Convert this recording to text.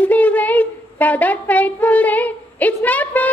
Wait for that fateful day. It's not for.